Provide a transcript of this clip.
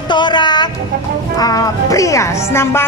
Doktora Prias ng